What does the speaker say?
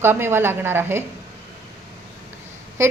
सुकामेवा लागणार आहे. हे.